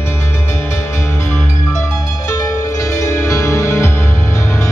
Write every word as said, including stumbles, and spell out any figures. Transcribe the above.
(no speech)